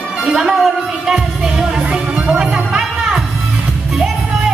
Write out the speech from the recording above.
Y vamos a glorificar al Señor así, con estas palmas. Eso es.